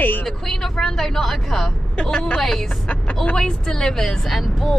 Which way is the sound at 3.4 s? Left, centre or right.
Centre.